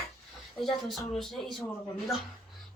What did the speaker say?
의자도사우루스의 이승우라고 합니다.